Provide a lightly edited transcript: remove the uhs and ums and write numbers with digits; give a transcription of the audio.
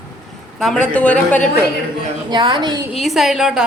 നമ്മുടെ തൂരപ്പരിപ്പ് ഞാൻ ഈ സൈഡിലോട്ടാണ്.